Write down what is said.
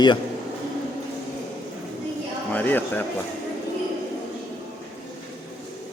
Марія тепла.